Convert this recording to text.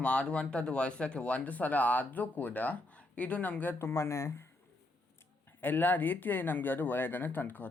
ಮಾಡುವಂಥದ್ದು ವರ್ಷಕ್ಕೆ ಒಂದು ಸಲ ಆದರೂ ಕೂಡ ಇದು ನಮಗೆ ತುಂಬಾ ಎಲ್ಲ ರೀತಿಯಲ್ಲಿ ನಮಗೆ ಅದು ಒಳ್ಳೆಯದನ್ನು ತಂದುಕೊಡುತ್ತೆ.